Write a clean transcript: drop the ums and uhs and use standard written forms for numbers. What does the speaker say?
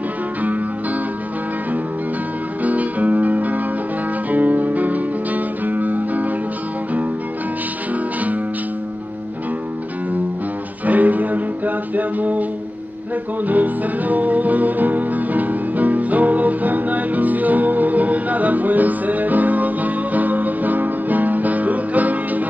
Ella nunca te amó, reconócelo. Solo fue una ilusión, nada fue en serio. Tu camino.